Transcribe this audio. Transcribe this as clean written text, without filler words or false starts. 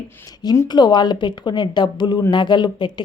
ఇంట్లో వాళ్ళు పెట్టుకునే డబ్బులు, నగలు పెట్టి.